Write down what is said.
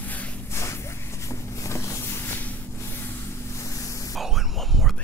Oh, and one more thing.